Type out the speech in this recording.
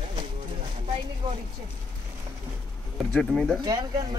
Georgette మీద.